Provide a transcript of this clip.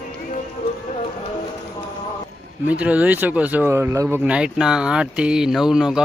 મિત્રો, જોઈ શકો છો, લગભગ નાઇટના 8થી 9નો.